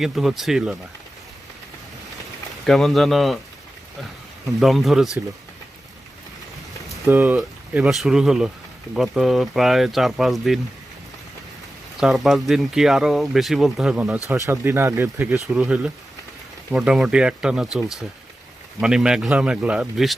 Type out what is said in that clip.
কিন্তু হচ্ছিল না, কেমন যেন দম ধরেছিল। তো এবার শুরু হলো গত প্রায় 4-5 দিন, 4-5 দিন কি আরও বেশি বলতে হবে না, 6-7 দিন আগে থেকে শুরু হইলো, মোটামুটি একটানা চলছে। মানে মেঘলা মেঘলা, বৃষ্টি।